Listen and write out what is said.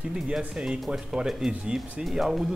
Que ligasse aí com a história egípcia e algo do